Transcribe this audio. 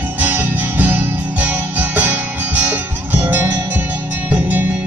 (no speech)